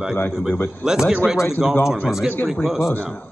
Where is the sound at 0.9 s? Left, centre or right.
Centre.